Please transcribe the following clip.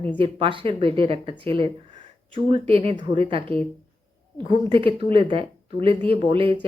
নিজের পাশের বেডের একটা ছেলের চুল টেনে ধরে তাকে ঘুম থেকে তুলে দেয়, তুলে দিয়ে বলে যে।